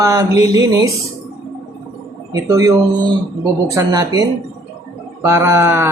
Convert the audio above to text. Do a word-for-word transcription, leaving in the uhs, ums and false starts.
Maglilinis, ito yung bubuksan natin para.